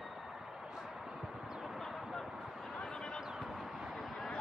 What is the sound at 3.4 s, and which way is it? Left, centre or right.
Vehicle, centre.